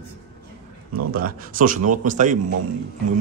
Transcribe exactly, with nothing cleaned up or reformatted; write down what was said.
Ну да. Слушай, ну вот мы стоим, мы